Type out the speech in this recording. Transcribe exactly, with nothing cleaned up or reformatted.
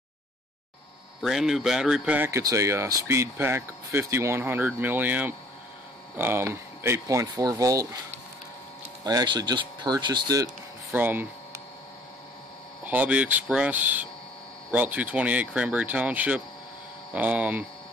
Brand new battery pack. It's a uh, Speedpak fifty-one hundred milliamp, um, eight point four volt. I actually just purchased it from Hobby Express, Route two twenty-eight, Cranberry Township. Um,